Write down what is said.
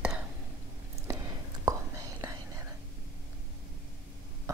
Come eyeliner.